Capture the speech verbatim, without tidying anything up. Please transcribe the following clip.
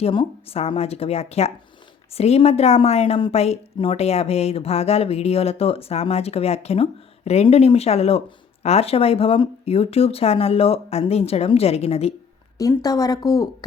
సామాజిక వ్యాఖ్య. శ్రీమద్ రామాయణంపై నూట యాభై ఐదు భాగాల వీడియోలతో సామాజిక వ్యాఖ్యను రెండు నిమిషాలలో ఆర్షవైభవం యూట్యూబ్ ఛానల్లో అందించడం జరిగినది. ఇంతవరకు.